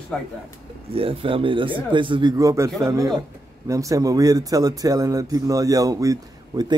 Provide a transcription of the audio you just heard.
Like that. Yeah, family. That's the places we grew up at, family. You know what I'm saying? But we here to tell a tale and let people know, yo, we think.